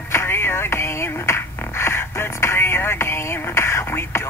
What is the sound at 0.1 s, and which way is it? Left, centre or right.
Finger snapping, left.